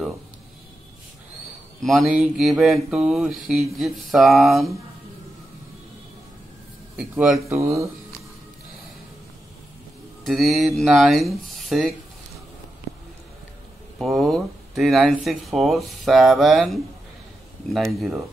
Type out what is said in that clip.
Money given to his son equal to 3964790.